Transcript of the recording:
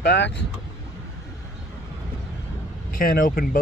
Back. Can open both.